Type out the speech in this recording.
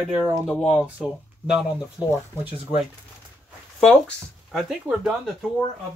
There on the wall, so not on the floor, which is great. Folks, I think we've done the tour of